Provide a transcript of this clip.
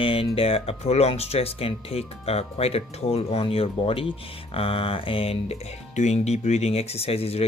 And a prolonged stress can take quite a toll on your body, and doing deep breathing exercises.